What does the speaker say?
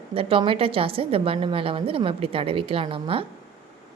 இந்த tomato sauce இந்த பன்னு மேலே வந்து நம்ம இப்படி தடவிக்கலாம் நம்ம.